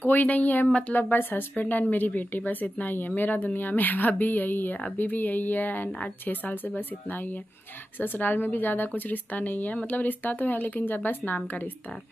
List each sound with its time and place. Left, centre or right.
0.0 s speech: left
0.7 s speech: centre
0.9 s a woman's voice: left